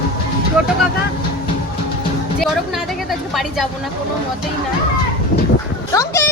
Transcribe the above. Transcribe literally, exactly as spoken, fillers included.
টোটো কাকা, যে চড়ক না দেখে তো আজকে বাড়ি যাবো না কোনো মতেই না।